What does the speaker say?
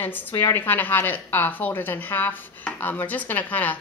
And since we already kind of had it folded in half, we're just going to kind of